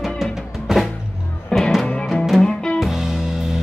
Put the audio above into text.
(no speech)